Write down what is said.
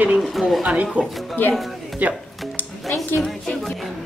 Getting more unequal. Yeah. Yep. Thank you. Thank you.